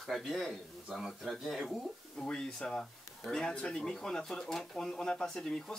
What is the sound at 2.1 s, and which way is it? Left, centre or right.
Speech, centre.